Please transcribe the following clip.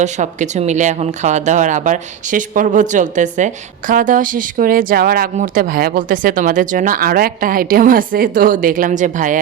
সব কিছু মিলে এখন খাওয়া দাওয়ার আবার শেষ পর্ব চলতেছে। খাওয়া দাওয়া শেষ করে যাওয়ার আগ মুহূর্তে ভাইয়া বলতেছে তোমাদের জন্য আরও একটা আইটেম আছে। তো দেখলাম যে ভাইয়া